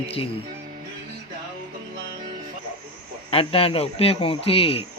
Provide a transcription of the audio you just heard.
จริง อัตราดอกเบี้ยคงที่